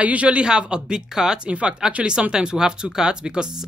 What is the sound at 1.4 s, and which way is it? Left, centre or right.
Speech, right.